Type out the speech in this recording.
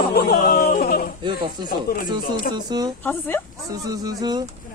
이것도 수수. 수수, 수수. 다 수수요? 수수, 수수.